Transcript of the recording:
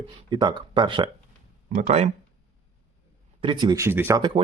І так, перше вмикаємо. 3,6 вольта.